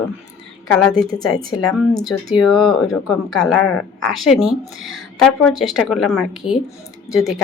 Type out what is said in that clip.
Colour দিতে চাইছিলাম, যদিও ওইরকম কালার আসেনি। তারপর চেষ্টা করলাম আর কি, যদি।